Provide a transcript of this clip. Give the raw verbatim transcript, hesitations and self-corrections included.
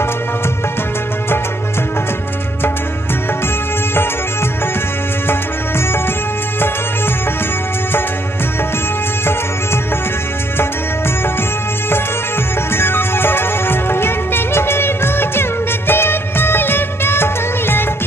Yonten nulbu jang dat yot nalap dakang.